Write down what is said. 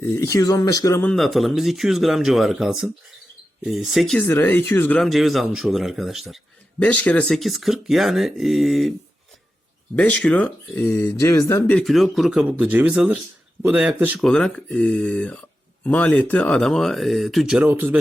215 gramını da atalım. Biz 200 gram civarı kalsın. 8 liraya 200 gram ceviz almış olur arkadaşlar. 5 kere 8 40, yani 5 kilo cevizden 1 kilo kuru kabuklu ceviz alır. Bu da yaklaşık olarak maliyeti adama, tüccara 35